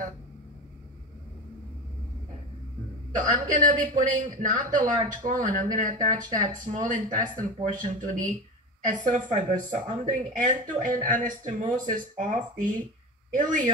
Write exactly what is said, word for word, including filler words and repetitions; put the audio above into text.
So I'm gonna be putting not the large colon, I'm gonna attach that small intestine portion to the esophagus. So I'm doing end-to-end anastomosis of the ileum.